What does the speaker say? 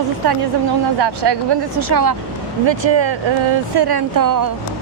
Zostanie ze mną na zawsze. Jak będę słyszała wycie syren, to.